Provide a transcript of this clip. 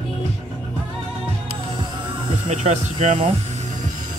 Here's my trusty Dremel.